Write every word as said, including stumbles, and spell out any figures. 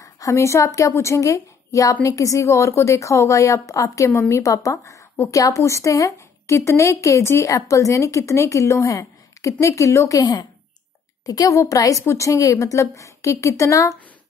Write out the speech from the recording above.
हमेशा आप क्या पूछेंगे, या आपने किसी को और को देखा होगा या आपके मम्मी पापा, वो क्या पूछते हैं, कितने केजी एप्पल्स, यानी कितने किलो हैं, कितने किलो के हैं, ठीक है। वो प्राइस पूछेंगे, मतलब कि कितना।